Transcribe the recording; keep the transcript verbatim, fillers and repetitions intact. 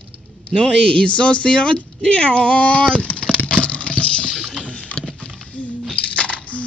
No, it's so.